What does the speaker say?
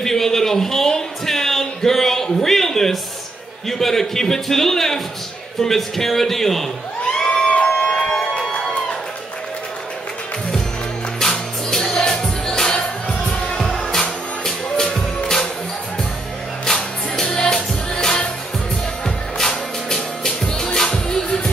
You a little hometown girl realness. You better keep it to the left for Miss Cara Dion. To the left, to the left. To the left, to the left.